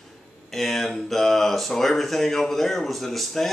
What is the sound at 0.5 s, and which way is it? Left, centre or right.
Speech, centre.